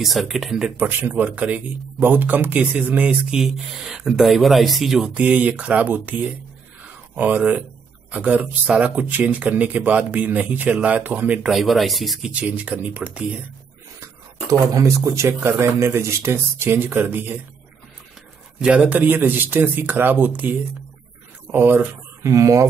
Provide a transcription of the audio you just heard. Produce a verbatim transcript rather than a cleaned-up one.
Circuit hundred percent work करेगी। बहुत कम cases में इसकी ड्राइवर आईसी जो होती है ये ख़राब होती है और अगर सारा कुछ चेंज करने के बाद भी नहीं चल रहा है तो हमें ड्राइवर आईसी इसकी चेंज करनी पड़ती है। तो अब हम इसको चेक कर रहे हैं, हमने रेजिस्टेंस चेंज कर दी है। ज़्यादातर ये रेजिस्टेंस ही ख़राब होती है और मॉब।